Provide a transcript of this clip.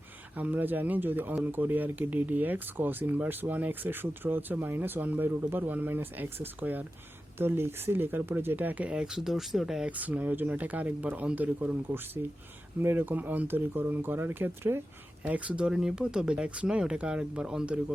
আমরা জানি যদি অন করি আর কি, ddx cos inverse one x এর সূত্র হচ্ছে minus one by root over one minus x square। তো লিখছি, লেখার পরে যেটাকে এক্স ধরছি ওটা এক্স নয়, ওই জন্য এটাকে আরেকবার অন্তরীকরণ করছি। আমরা এরকম অন্তরীকরণ করার ক্ষেত্রে এক্স ধরে নিব, তবে এক্স নয়, ওটাকে আরেকবার অন্তরীকরণ।